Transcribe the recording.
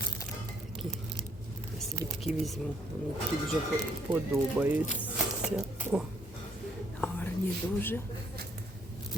Такі, я собі такі візьму. Мені такі дуже подобаються. О, гарні дуже.